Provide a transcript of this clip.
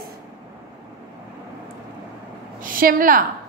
Shimla.